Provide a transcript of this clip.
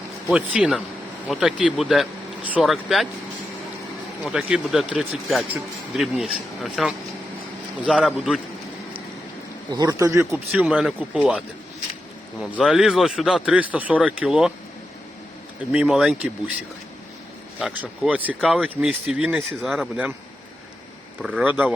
По цінам. Отакий буде 45, отакий буде 35, чуть дрібніше. А все, зараз будуть гуртові купці в мене купувати. От, залізло сюди 340 кіло в мій маленький бусик. Так що, кого цікавить, в місті Вінниці зараз будемо продавати.